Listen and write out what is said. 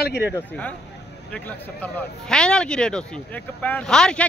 کی ریٹ ہوسی؟ 1,70,000۔ فائنل کی ریٹ ہوسی؟ 1.65۔ ہر شے۔